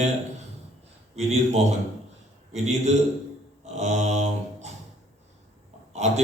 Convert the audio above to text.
വിനീത് മോഹൻ. വിനീത് ആദ്യം.